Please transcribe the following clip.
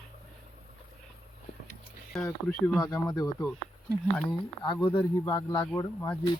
कृषी विभागामध्ये होतो आणि अगोदर ही बाग लागवड माझी.